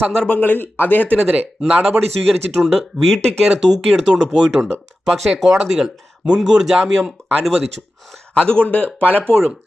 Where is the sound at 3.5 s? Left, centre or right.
Centre.